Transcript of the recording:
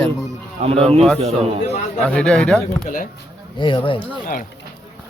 আমরা নিচে। আর এটা এটা এই হবে।